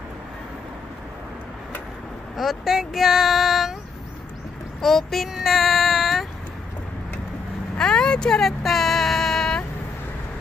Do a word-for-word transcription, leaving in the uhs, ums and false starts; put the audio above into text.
어, 태경. Open na. 아, 잘했다.